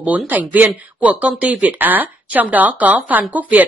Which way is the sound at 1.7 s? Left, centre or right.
Right.